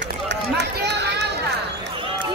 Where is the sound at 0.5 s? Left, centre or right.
Right.